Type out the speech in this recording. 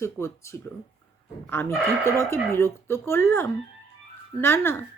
করছিল। আমি কি তোমাকে বিরক্ত করলাম? না না।